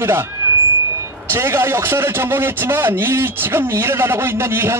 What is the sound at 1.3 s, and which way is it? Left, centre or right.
A man's voice, right.